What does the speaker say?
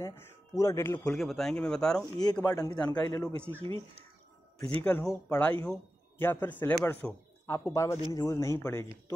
हैं, पूरा डिटेल खोल के बताएंगे। मैं बता रहा हूँ, एक बार ढंग की जानकारी ले लो, किसी की भी फिजिकल हो, पढ़ाई हो या फिर सिलेबस हो, आपको बार बार देखने की जरूरत नहीं पड़ेगी। तो।